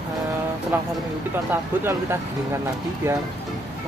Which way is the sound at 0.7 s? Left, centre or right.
Centre.